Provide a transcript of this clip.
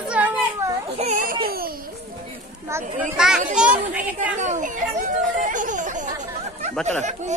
Magbabae. Batal lah.